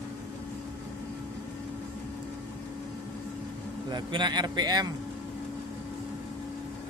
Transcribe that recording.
Lah kuwi nek RPM.